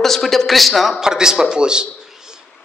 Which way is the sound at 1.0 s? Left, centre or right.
Centre.